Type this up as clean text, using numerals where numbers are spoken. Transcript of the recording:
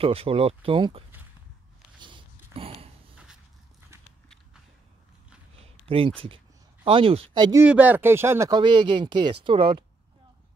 Utolsó lottunk. Princik. Anyus, egy überke és ennek a végén kész, tudod?